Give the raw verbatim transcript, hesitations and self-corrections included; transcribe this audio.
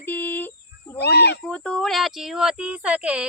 बोली पुतुळ्याची होती सखे.